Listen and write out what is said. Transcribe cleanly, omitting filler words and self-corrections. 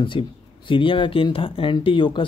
Syria का king था एंटीयोकस।